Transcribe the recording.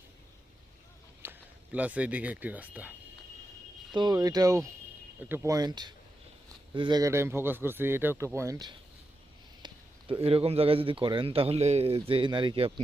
Plus এইদিকে একটি রাস্তা। তো এটাও একটা পয়েন্ট, যে জায়গাটা আমি ফোকাস করছি এটাও একটা পয়েন্ট। তো এরকম জায়গায় যদি করেন তাহলে যে নারীকে আপনি